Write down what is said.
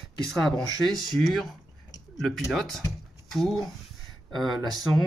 Qui sera à brancher sur le pilote pour la sonde.